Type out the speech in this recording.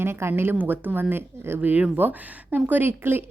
ഇങ്ങനെ കണ്ണിലും മുഖത്തും വന്ന് വീഴുമ്പോൾ നമുക്കൊരു ഇക്കിളി.